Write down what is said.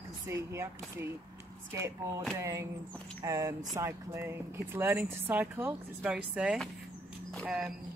I can see here, I can see skateboarding, cycling, kids learning to cycle because it's very safe.